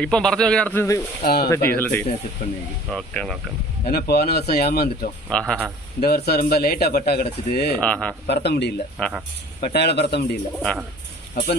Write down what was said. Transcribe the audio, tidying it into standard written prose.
ഇപ്പം പറഞ്ഞു നോക്കി അടുത്ത് സെറ്റ് பண்ணி. Okay okay. ஏன்னா போன வருஷம் ஏமாந்துட்டோம். இந்த வருஷம் ரொம்ப லேட்டா பட்டா கிடைச்சது, பறத்த முடியல, பட்டாயில பறத்த முடியல. அப்ப.